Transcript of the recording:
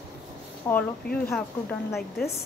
All of you have to done like this.